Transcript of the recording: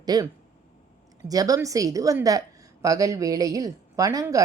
ஜபம் செய்து வந்தார். பகல் வேளையில்.